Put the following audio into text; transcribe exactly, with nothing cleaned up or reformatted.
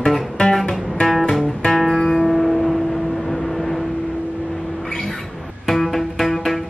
(no speech)